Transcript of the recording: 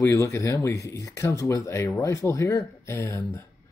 We look at him. He comes with a rifle here, and